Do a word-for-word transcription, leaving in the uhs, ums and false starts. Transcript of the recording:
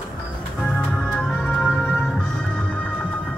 (no speech)